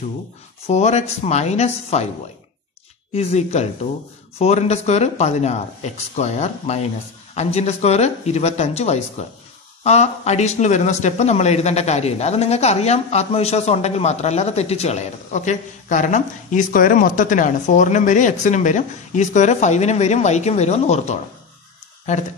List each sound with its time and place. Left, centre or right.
0.7 s speech: left
3.1 s speech: left